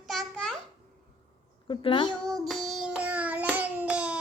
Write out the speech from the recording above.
काय? कुठला?